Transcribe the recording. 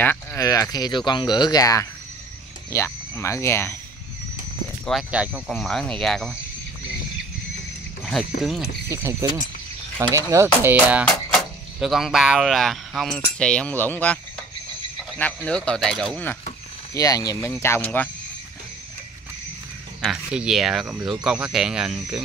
Dạ, là khi tụi con rửa gà. Dạ, mở gà. Có bác chờ chúng con mở này ra các bác. Hơi cứng, chiếc hơi cứng. Còn cái nước thì tụi con bao là không xì không lũng quá. Nắp nước rồi đầy đủ nè. Chỉ là nhìn bên trong quá. À, khi về tụi con phát hiện là kiểu.